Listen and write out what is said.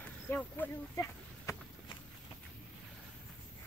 Leo kuolusä.